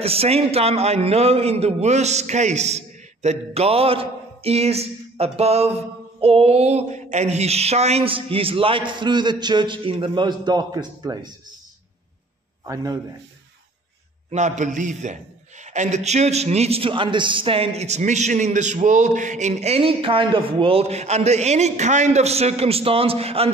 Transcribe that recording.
The same time, I know in the worst case that God is above all and He shines His light through the church in the most darkest places. I know that. And I believe that. And the church needs to understand its mission in this world, in any kind of world, under any kind of circumstance, under